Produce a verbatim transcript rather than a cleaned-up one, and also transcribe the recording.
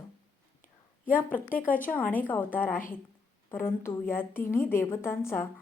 या प्रत्येकाचे अनेक अवतार आहेत, परंतु या तिन्ही देवतांचा.